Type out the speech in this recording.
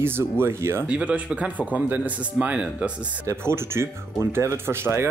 Diese Uhr hier, die wird euch bekannt vorkommen, denn es ist meine. Das ist der Prototyp und der wird versteigert.